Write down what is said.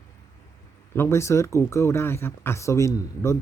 ลองไป search Google ได้ครับ อัศวินดน